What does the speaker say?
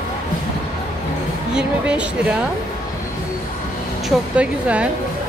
25 lira. Çok da güzel.